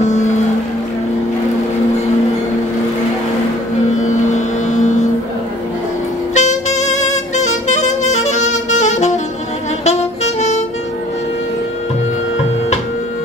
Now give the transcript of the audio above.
(no speech)